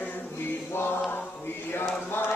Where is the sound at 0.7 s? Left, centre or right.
Left.